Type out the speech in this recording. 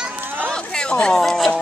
Oh, okay. Well,